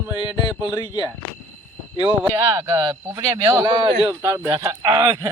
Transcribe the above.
એડે પલરી ગયા એવો. આ પોપટિયા બેહો. પેલા જો તાર બેઠા.